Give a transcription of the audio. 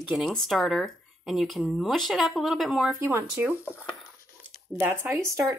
Beginning starter, and you can mush it up a little bit more if you want to. That's how you start.